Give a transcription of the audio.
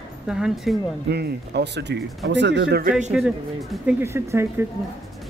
The hunting one. I also do. I think you should take it. I think you should take it.